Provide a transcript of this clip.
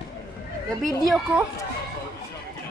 Ga video ko.